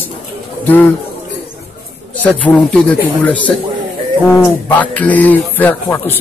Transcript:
De cette volonté des Togolais pour bâcler, faire quoi que ce